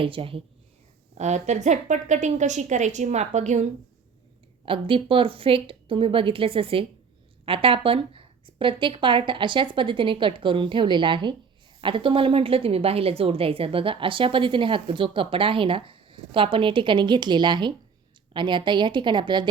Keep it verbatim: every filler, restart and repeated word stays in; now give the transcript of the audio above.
आहे. तर झटपट कटिंग कशी करायची मापं घेऊन अगदी परफेक्ट तुम्ही बघितलंच असेल. आता आपण प्रत्येक पार्ट अशाच पद्धतीने कट करून ठेवलेला आहे. आता तुम्हाला म्हटलं तुम्ही बाहीला जोड द्यायचा, बघा अशा पद्धतीने हा जो कपडा आहे ना तो आपण या ठिकाणी घेतलेला आहे. आणि आता या ठिकाणी आपल्याला.